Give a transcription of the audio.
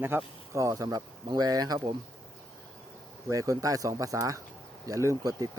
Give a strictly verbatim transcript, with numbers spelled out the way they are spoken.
นะครับ ก็สำหรับบางแวครับผม แวคนใต้สองภาษา อย่าลืมกดติดตาม